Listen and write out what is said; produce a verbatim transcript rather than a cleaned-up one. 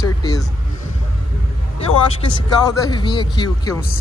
Certeza. Eu acho que esse carro deve vir aqui, o que? Uns